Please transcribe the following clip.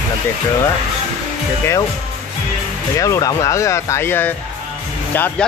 Làm tiệc rửa chợ kéo lưu động ở tại chợ.